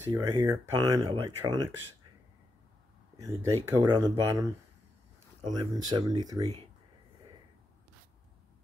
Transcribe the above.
See right here, Pine Electronics, and the date code on the bottom, 1173.